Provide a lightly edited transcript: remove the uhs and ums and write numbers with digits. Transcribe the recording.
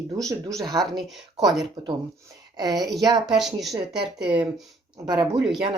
Дуже-дуже гарний колір потім. Я, перш ніж терти барабулю, я